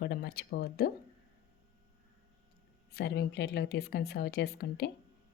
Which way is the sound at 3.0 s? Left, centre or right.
Left.